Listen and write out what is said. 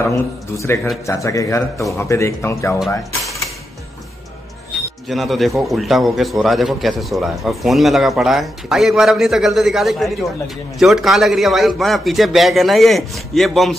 रहा हूँ दूसरे घर, चाचा के घर, तो वहाँ पे देखता हूँ क्या हो रहा है। जना तो देखो उल्टा होके सो रहा है, देखो कैसे सो रहा है और फोन में लगा पड़ा है। भाई एक बार अपनी तो गलती दिखा दे, चोट लग रही है। चोट कहाँ लग रही है भाई? पीछे बैग है ना, ये बम।